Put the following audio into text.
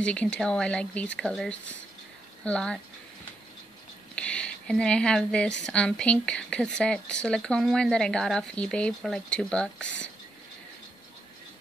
As you can tell, I like these colors a lot. And then I have this pink cassette silicone one that I got off eBay for like $2.